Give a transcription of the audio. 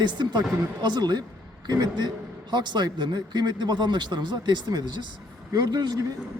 Teslim takvimini hazırlayıp kıymetli hak sahiplerine, kıymetli vatandaşlarımıza teslim edeceğiz. Gördüğünüz gibi.